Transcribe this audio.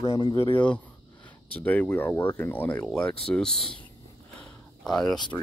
Programming video. Today we are working on a Lexus IS300.